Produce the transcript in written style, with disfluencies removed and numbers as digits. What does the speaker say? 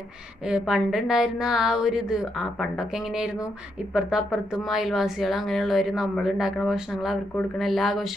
പണ്ടുണ്ടായിരുന്ന ആ ഒരിത്, ആ പണ്ടൊക്കെ എങ്ങനെയായിരുന്നു, ഇപ്പുറത്തും അപ്പുറത്തും അയൽവാസികൾ അങ്ങനെയുള്ളവർ നമ്മളുണ്ടാക്കുന്ന ഭക്ഷണങ്ങൾ അവർക്ക് കൊടുക്കണ എല്ലാ ആഘോഷ.